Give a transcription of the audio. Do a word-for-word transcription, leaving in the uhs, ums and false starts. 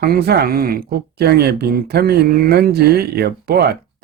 항상 국경에 빈틈이 있는지 엿보았다.